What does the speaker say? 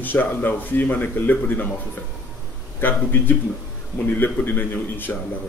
Incha Allahu, fii ma nekk lépp dina ma fi fekk. Kàddu gi jib na, mu ni lépp dina ñëw, incha Allahu.